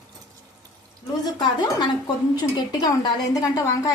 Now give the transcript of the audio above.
Loose కాదు, మనకు కొంచెం గట్టిగా ఉండాలి, ఎందుకంటే వంకాయ.